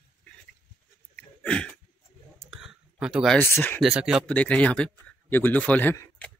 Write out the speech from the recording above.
हाँ तो गाइस जैसा कि आप देख रहे हैं यहाँ पे ये गुल्लू फॉल है।